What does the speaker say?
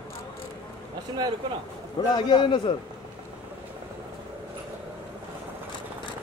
भाई रुको ना, थोड़ा आगे आइए ना सर।